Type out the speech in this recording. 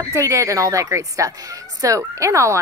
Updated and all that great stuff. So in all